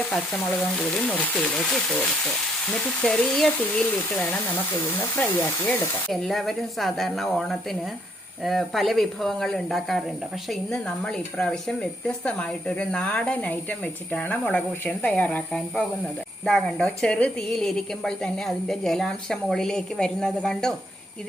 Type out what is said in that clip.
പച്ചമുളകും കൂടി മുറിച്ചതിലേക്ക് ഇട്ട് കൊടുത്തു. എന്നിട്ട് ചെറിയ തീയിലിട്ട് വേണം നമുക്കിതൊന്ന് ഫ്രൈ ആക്കി എടുക്കാം. എല്ലാവരും സാധാരണ ഓണത്തിന് പല വിഭവങ്ങൾ ഉണ്ടാക്കാറുണ്ട്. പക്ഷേ ഇന്ന് നമ്മൾ ഇപ്രാവശ്യം വ്യത്യസ്തമായിട്ടൊരു നാടൻ ഐറ്റം വെച്ചിട്ടാണ് മുളകുവിഷയം തയ്യാറാക്കാൻ പോകുന്നത്. ഇതാ കണ്ടോ, ചെറു തീയിലിരിക്കുമ്പോൾ തന്നെ അതിന്റെ ജലാംശം മുകളിലേക്ക് വരുന്നത് കണ്ടോ. ഇത്.